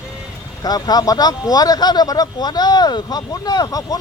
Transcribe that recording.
ครับ ครับ บ่ต้องกั๋วเด้อครับเด้อ บ่ต้องกั๋วเด้อ ขอบคุณเด้อ ขอบคุณ